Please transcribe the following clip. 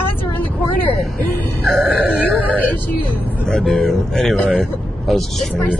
Ass are in the corner. You have issues. I do. Anyway, I was just trying to be